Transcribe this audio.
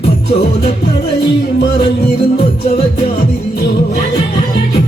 പച്ചോലത്തഴയിൽ മറഞ്ഞിരുന്നൊച്ച വയ്ക്കാതിരിയോ.